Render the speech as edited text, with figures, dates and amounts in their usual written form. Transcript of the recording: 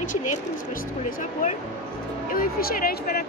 Negro, você pode escolher o sabor. E o refrigerante para